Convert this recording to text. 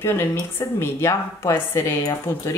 Nel mixed media può essere appunto.